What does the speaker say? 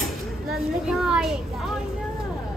Look how high it goes. I know.